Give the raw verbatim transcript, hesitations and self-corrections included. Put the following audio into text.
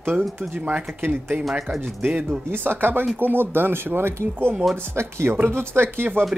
Tanto de marca que ele tem, marca de dedo. Isso acaba incomodando, chegou a hora que incomoda isso daqui, ó. O produto daqui, eu vou abrir.